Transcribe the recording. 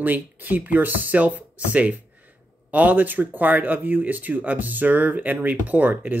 Keep yourself safe. All that's required of you is to observe and report. It is.